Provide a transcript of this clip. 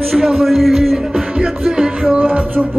Мені, я дихала тобою.